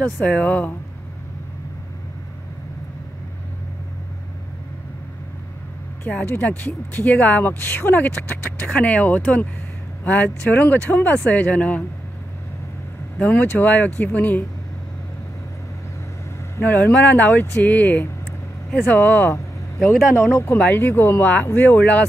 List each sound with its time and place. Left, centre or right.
0.0 s speech: centre
6.2 s speech: left
13.2 s speech: left
16.5 s speech: left
19.8 s speech: centre
20.2 s speech: left
20.5 s speech: left